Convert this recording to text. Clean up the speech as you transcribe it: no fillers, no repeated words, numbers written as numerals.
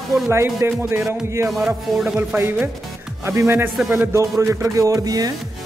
आपको live demo दे रहा हूँ। ये हमारा 455 है। अभी मैंने इससे पहले दो प्रोजेक्टर के और दिए हैं।